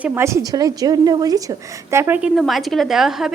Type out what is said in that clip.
মাছের ঝোলের জন্য, বুঝেছো? তারপরে কিন্তু মাছগুলো দেওয়া হবে।